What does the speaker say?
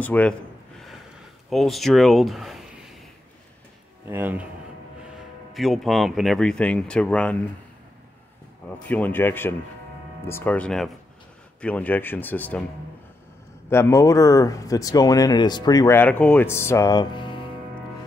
With holes drilled and fuel pump and everything to run fuel injection. This car's gonna have fuel injection system. That motor that's going in it is pretty radical. It's